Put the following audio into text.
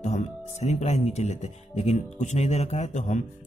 तो हम selling price नीचे लेते हैं, लेकिन कुछ नहीं दे रखा है तो हम।